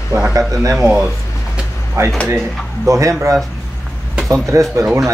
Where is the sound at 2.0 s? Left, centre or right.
Right.